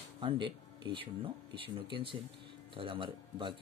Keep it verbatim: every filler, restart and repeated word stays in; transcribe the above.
Hundred. এই শূন্য এই শূন্য ক্যান্সেল, তাহলে আমার বাকি।